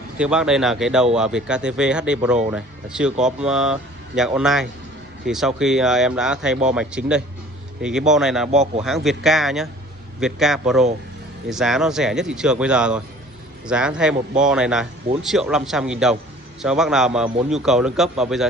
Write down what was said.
Thưa bác, đây là cái đầu Vietk TV HD Pro này, chưa có nhạc online. Thì sau khi em đã thay bo mạch chính đây. Thì cái bo này là bo của hãng Việt K nhá, Việt K Pro. Thì giá nó rẻ nhất thị trường bây giờ rồi. Giá thay một bo này là 4.500.000 đồng. Cho bác nào mà muốn nhu cầu nâng cấp và bây giờ.